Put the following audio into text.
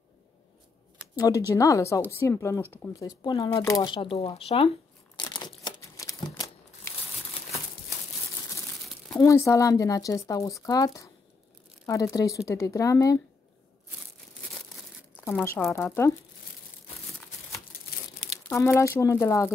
Originală sau simplă, nu știu cum să-i spun. Am luat două așa, două așa. Un salam din acesta uscat, are 300 de grame. Cam așa arată. Am luat și unul de la